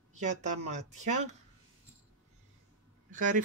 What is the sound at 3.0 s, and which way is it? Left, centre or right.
Speech, right.